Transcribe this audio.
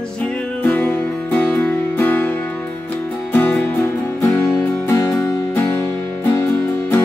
You.